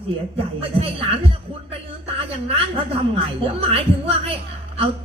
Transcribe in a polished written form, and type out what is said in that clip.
เสียใจ ไม่ใช่หลานนะคุณไปลืมตาอย่างนั้น แล้วทำไง ผมหมายถึงว่าให้เอา